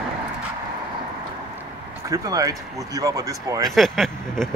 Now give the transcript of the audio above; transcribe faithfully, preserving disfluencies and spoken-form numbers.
Kryptonite would give up at this point.